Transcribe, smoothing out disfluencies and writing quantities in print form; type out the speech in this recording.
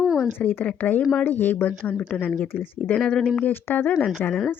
ಒಂದ್ಸರಿ ಈ ಥರ ಟ್ರೈ ಮಾಡಿ ಹೇಗೆ ಬಂತು ಅಂದ್ಬಿಟ್ಟು ನನಗೆ ತಿಳಿಸಿ. ಇದೇನಾದರೂ ನಿಮಗೆ ಇಷ್ಟ ಆದರೆ ನನ್ನ ಚಾನಲ್ನ.